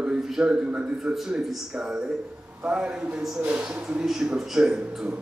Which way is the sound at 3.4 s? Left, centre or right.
Right.